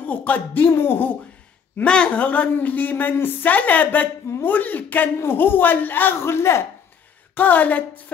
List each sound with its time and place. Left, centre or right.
0.0 s a woman's voice: left
0.7 s a man's voice: left
1.9 s a woman's voice: centre
6.2 s a man's voice: left
7.3 s a woman's voice: left